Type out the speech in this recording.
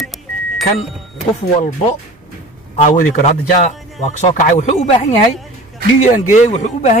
Kan qof walbo aawadi karo. Hadda jaa waa kasoo kacay, wuxuu u baahan yahay dhiigan geeyey, wuxuu u baahan.